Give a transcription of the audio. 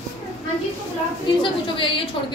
हाँ जी, इसको गुलाब। इनसे पूछो भैया, ये छोड़ के।